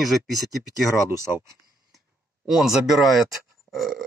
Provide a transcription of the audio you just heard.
Ниже 55 градусов. Он забирает.